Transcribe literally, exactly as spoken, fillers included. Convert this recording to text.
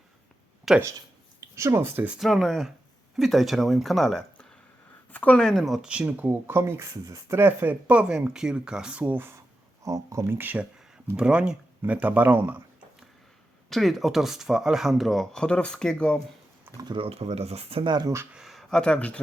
Cześć, Szymon z tej strony, witajcie na moim kanale. W kolejnym odcinku Komiksy ze strefy powiem kilka słów o komiksie Broń Metabarona, czyli autorstwa Alejandro Jodorowskiego, który odpowiada za scenariusz, a także